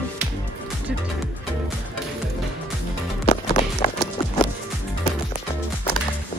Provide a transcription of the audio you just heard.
(no speech)